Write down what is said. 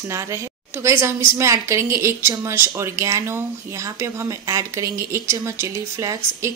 ना रहे। तो गाइस हम इसमें ऐड करेंगे 1 चम्मच ऑरिगेनो। यहाँ पे अब हम ऐड करेंगे 1 चम्मच चिली फ्लेक्स, 1